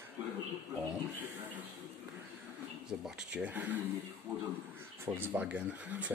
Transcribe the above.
O, zobaczcie. Volkswagen.